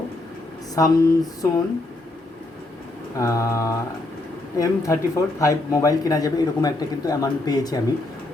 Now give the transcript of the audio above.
Samsung M34 5 mobile কেনা যাবে, এরকম একটা কিন্তু অ্যামাউন্ট পেয়েছি আমি।